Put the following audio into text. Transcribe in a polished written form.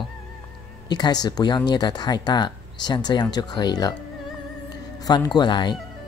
一开始不要捏得太大，像这样就可以了。翻过来。